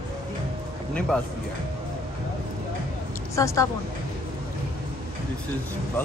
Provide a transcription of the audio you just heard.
अपने पास भी है। सस्ता phone. This is.